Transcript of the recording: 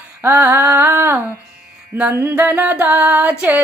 ಆ ನಂದನದ.